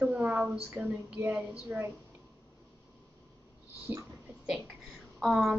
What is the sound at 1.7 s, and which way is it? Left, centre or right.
Speech, right.